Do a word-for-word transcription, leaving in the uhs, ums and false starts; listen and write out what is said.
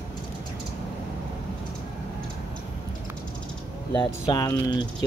Led xanh.